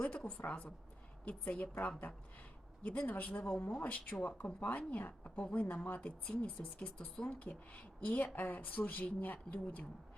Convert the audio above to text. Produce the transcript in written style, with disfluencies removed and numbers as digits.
Таку фразу, і це є правда. Єдина важлива умова, що компанія повинна мати цінність людські стосунки і служіння людям.